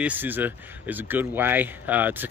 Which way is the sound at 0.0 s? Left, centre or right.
Centre.